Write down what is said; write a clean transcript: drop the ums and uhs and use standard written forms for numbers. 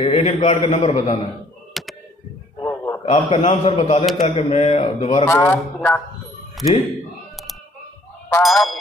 ATM card का number बताना है। आपका नाम सर बता दें ताकि मैं दोबारा। जी।